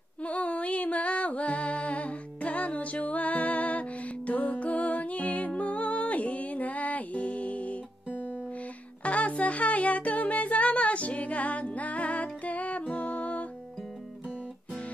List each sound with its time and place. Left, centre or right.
0.2 s music: left
8.1 s guitar: left
9.0 s music: left